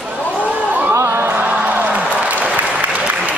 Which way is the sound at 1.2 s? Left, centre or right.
Right.